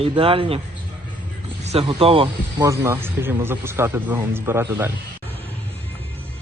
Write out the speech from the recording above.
Ідеальні. Все готово, можна, скажімо, запускати двигун, збирати далі.